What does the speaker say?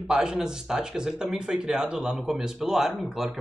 Páginas estáticas, ele também foi criado lá no começo pelo Armin, claro que